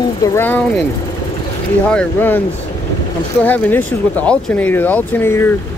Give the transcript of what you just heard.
Moved around and see how it runs. I'm still having issues with the alternator. The alternator